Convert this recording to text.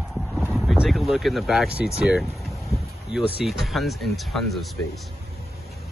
If we take a look in the back seats here, you will see tons and tons of space.